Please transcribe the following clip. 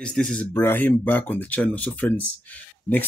This is Ibrahim back on the channel. So friends, next.